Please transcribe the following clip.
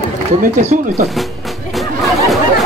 Te metes uno y estás.